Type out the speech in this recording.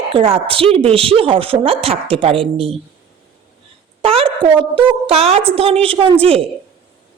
রাত্রির বেশি হর্ষনাথ থাকতে পারেননি। তার কত কাজ ধনেশগঞ্জে।